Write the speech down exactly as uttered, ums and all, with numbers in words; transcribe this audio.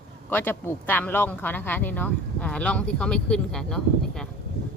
ก็จะปลูกตามร่องเขานะคะนี่เนาะอ่าร่องที่เขาไม่ขึ้นค่ะเนาะนี่ค่ะ